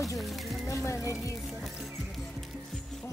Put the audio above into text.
Joy, naman.